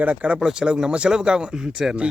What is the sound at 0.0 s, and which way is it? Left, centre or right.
Speech, right.